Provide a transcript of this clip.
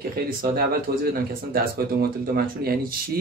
که خیلی ساده اول توضیح بدم که اصلا دستگاه دو معادل دو مجهول یعنی چی.